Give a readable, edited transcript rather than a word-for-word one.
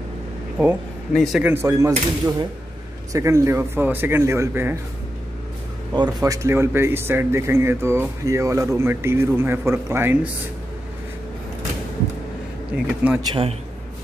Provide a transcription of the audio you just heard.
ओ नहीं, second, sorry, मस्जिद जो है सेकंड लेवल पे है। और फर्स्ट लेवल पे इस साइड देखेंगे तो ये वाला रूम है, टीवी रूम है फॉर क्लाइंट्स। ये कितना अच्छा है।